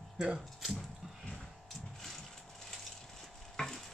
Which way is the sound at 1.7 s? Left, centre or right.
Centre.